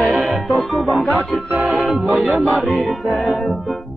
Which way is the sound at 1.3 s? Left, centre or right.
Centre.